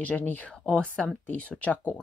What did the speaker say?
Sniženih 8.000 kuna.